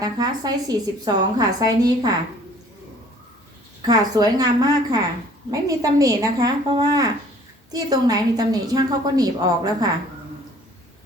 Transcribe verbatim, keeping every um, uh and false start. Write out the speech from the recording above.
นะคะไซส์สี่สิบสองค่ะไซส์นี้ค่ะ ค่ะสวยงามมากค่ะ ไม่มีตำหนินะคะ เพราะว่าที่ตรงไหนมีตำหนิช่างเขาก็หนีบออกแล้วค่ะ